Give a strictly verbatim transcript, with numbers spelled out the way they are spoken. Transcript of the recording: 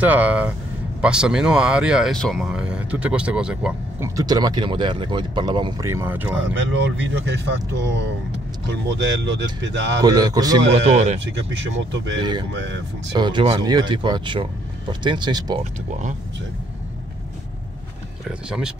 Passa meno aria, insomma, eh, tutte queste cose qua, come tutte le macchine moderne, come parlavamo prima, Giovanni. Ah, bello il video che hai fatto col modello del pedale, col, col simulatore. È, si capisce molto bene sì. come funziona. Allora, Giovanni, io ti insomma, ecco. faccio partenza in sport qua. Sì. Ragazzi, siamo in sport.